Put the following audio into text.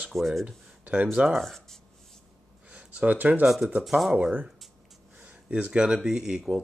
Squared times R. So it turns out that the power is going to be equal